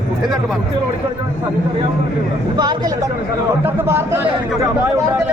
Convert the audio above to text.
എന്നിട്ട് മാത്രം. പാർക്കല്ലേ, തൊട്ടടുത്ത് പാർക്കല്ലേ?